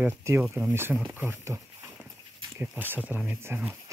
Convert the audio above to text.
Attivo che non mi sono accorto che è passata la mezzanotte.